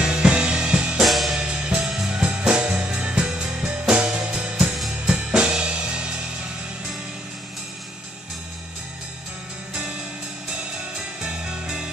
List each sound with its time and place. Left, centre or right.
0.0 s music: centre
0.9 s music: centre
1.4 s music: right
1.9 s music: centre
2.2 s music: right
5.0 s drum kit: centre
11.2 s music: centre